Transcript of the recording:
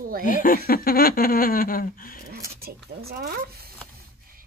I have to take those off.